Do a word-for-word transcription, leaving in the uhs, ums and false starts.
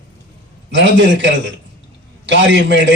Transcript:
நடந்திருக்கிறது. காரியமேடை.